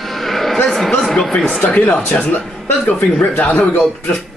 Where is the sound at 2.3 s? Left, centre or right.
Left.